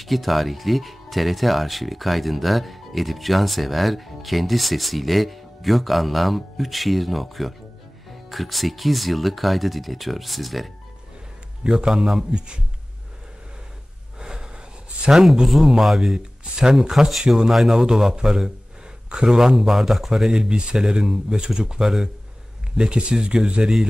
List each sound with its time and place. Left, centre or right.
0.0 s speech: centre
11.6 s speech: centre
14.1 s snort: centre
15.1 s speech: right
15.4 s speech: centre
20.3 s speech: right
21.8 s speech: centre
22.8 s speech: right